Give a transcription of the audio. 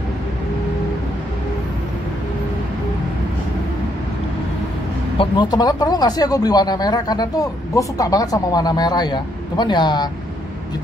Menurut teman-teman perlu nggak sih ya gue beli warna merah? Karena tuh gue suka banget sama warna merah ya. Cuman ya gitu.